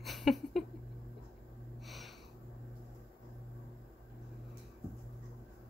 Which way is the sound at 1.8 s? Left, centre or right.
Centre.